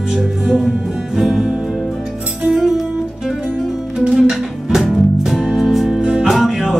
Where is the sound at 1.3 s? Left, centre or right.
Centre.